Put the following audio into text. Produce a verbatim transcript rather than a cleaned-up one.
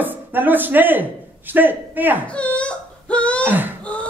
Na los, schnell! Schnell, mehr!